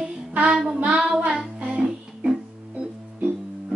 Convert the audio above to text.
I'm on my way.